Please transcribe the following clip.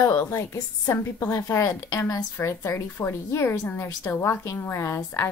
Like some people have had MS for 30, 40 years and they're still walking, whereas